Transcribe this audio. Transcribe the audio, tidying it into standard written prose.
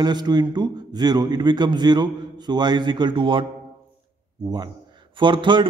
Minus 2 into 0, it becomes 0. So y is equal to what? 1. For third.